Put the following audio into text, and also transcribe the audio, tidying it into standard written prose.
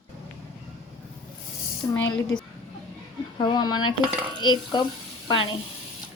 તો મેં લીધી. હવે આમાં નાખીશ 1 કપ પાણી.